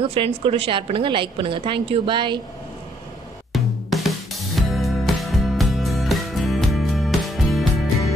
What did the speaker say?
Friends கூட share பண்ணுங்கள், like பண்ணுங்கள். Thank you, bye.